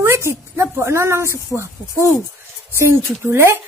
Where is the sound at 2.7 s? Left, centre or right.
Right.